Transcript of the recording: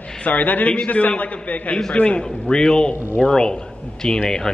Sorry, that didn't mean to sound like a big-headed person. He's doing real world DNA hunting.